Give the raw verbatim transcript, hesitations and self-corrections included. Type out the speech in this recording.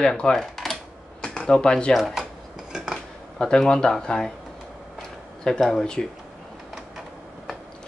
两块都搬下来，把灯光打开，再盖回去。